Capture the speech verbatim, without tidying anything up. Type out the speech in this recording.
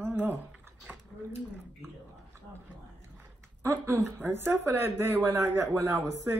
I don't know. Girl, you really eat a lot. Stop playing. Mm-mm. Except for that day when I got when I was sick.